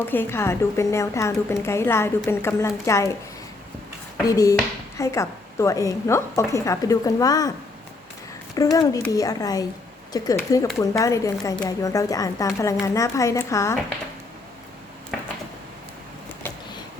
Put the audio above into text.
เคค่ะ ดูเป็นแนวทางดูเป็น guideline ดูเป็นกำลังใจ ดีๆ ให้กับตัวเองเนาะโอเคค่ะ ไปดูกันว่า เรื่องดีๆ อะไรจะเกิดขึ้นกับคุณบ้างในเดือนกันยายน เราจะอ่านตามพลังงานหน้าไพ่นะคะ